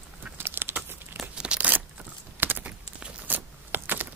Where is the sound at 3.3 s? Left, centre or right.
Right.